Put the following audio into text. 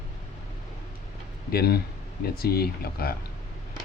เด่น 4แล้วก็